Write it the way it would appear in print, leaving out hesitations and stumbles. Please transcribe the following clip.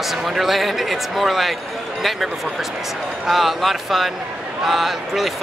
Alice in Wonderland. It's more like Nightmare Before Christmas. A lot of fun, really fun.